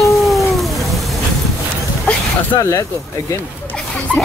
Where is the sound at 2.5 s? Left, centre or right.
Left.